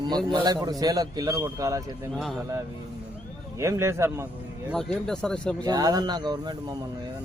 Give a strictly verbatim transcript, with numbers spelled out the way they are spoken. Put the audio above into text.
మళ్ళీ ఇప్పుడు సేల పిల్లలు కొట్టుకోవాలా, సేద్యం చేసుకోవాలా, అవి ఏం లేదు సార్ మాకు. మాకేం చేస్తారు? ఏదన్నా గవర్నమెంట్ మమ్మల్ని ఏదన్నా.